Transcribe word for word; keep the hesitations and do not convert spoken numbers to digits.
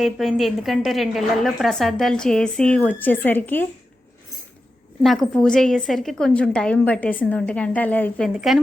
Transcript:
అయిపోయింది. ఎందుకంటే రెండేళ్లలో ప్రసాదాలు చేసి వచ్చేసరికి, నాకు పూజ అయ్యేసరికి కొంచెం టైం పట్టేసింది, ఒంటి గంట అలా అయిపోయింది. కానీ.